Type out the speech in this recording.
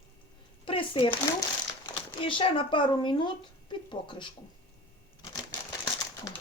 Присиплю і ще на пару минут під покришку.